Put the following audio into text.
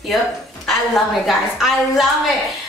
Yep, I love it, guys. I love it.